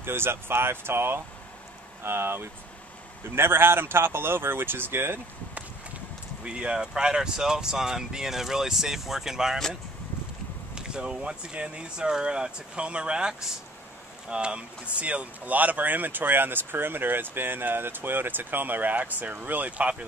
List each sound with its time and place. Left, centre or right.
0.0 s speech: right
6.4 s speech: right
10.7 s speech: right